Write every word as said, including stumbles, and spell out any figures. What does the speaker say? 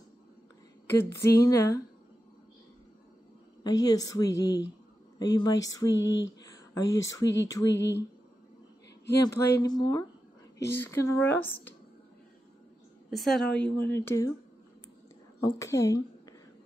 Godzina. Are you a sweetie? Are you my sweetie? Are you a sweetie Tweety? You gonna play anymore? You just gonna rest? Is that all you wanna do? Okay.